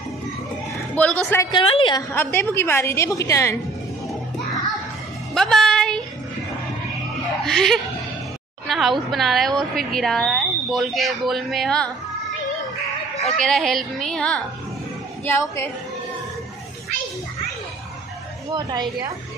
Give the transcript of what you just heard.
Ball को slide करवा लिया, अब देबू की बारी, देबू की turn. Bye bye. अपना हाउस बना रहा है वो, फिर गिरा रहा है बॉल के बॉल में। हाँ, और कह रहा है हेल्प मी। हाँ या okay, what idea.